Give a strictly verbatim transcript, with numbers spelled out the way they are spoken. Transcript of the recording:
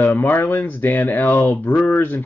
Marlins, Dan L. Brewers, and